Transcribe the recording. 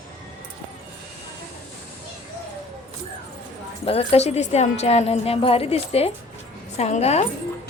बघा कशी दिसते आमची अनन्या, भारी दिसते सांगा.